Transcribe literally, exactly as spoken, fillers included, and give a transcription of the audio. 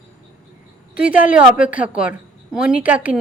তুই তাহলে অপেক্ষা কর, মনিকাকে।